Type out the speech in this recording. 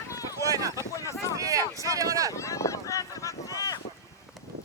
Спокойно. Спокойно, сам. Шире, Марат.